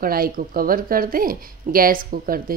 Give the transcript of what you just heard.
कढ़ाई को कवर कर दें, गैस को कर दें।